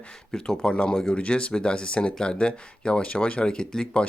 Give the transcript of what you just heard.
bir toparlanma göreceğiz. Bedelsiz senetlerde yavaş yavaş hareketlilik başlayacak.